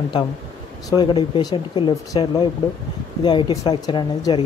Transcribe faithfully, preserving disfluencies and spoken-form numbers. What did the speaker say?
అంటాము. సో ఇక్కడ ఈ పేషెంట్కి లెఫ్ట్ సైడ్లో ఇప్పుడు ఇది IT fracture అనేది జరిగింది.